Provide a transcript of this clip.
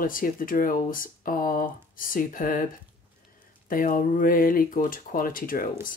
Quality of the drills are superb. They are really good quality drills.